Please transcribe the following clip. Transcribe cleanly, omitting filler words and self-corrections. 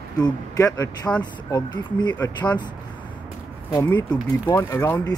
To get a chance or give me a chance for me to be born around this.